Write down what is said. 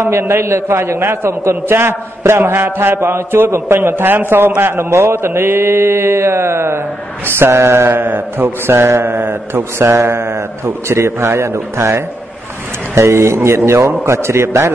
មានន័យលើខ្វះយ៉ាងណា សូមគុណចាស់ព្រះមហាថេរព្រះអង្គជួយបំពេញបន្ថែម សូមអនុមោទនា។ សាធុសាធុសាធុ។ ជ្រាបហើយអនុថែ ហើយញាតិញោមក៏ជ្រាបដែរ។